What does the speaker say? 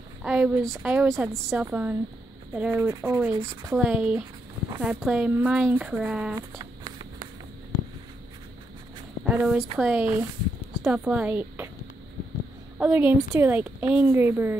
I always had the cell phone that I would always play. I play Minecraft. I'd always play stuff like other games too, like Angry Birds.